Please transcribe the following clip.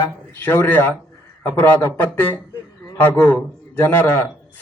ಶೌರ್ಯ, ಅಪರಾಧ ಪತ್ತೆ ಹಾಗೂ ಜನರ.